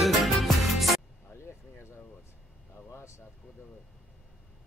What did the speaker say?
Олег меня зовут. А вас откуда вы?